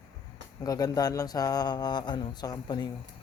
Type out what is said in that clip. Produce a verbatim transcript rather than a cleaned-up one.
Ang kagandahan lang sa ano, sa company ko.